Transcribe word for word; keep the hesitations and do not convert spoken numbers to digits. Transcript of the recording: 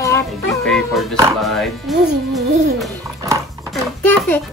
Did you pay for the slide? That's it.